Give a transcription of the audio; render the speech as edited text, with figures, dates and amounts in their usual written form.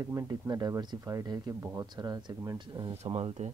Segment इतना diversified है कि बहुत सारा सेगमेंट संभालते हैं।